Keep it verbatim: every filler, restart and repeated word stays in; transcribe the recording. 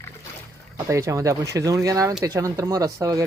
आता याच्यामध्ये आपण शिजवून घेणार आणि त्याच्यानंतर मग रस्सा वगैरे.